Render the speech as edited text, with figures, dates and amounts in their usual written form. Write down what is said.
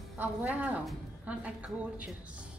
Oh wow, aren't they gorgeous?